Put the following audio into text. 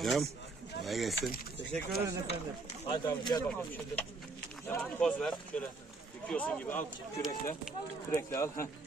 Hocam kolay gelsin. Teşekkür ederiz efendim. Hadi abi gel bakalım şimdi. Hemen poz ver. Şöyle yıkıyorsun gibi al kürekle. Kürekle al. Heh.